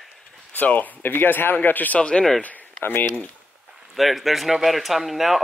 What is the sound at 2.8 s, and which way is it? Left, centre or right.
Speech, left.